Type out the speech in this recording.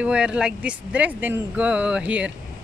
Wear like this dress, then go here.